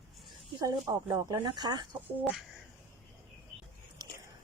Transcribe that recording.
ที่เขาเริ่มออกดอกแล้วนะคะเขาอ้วน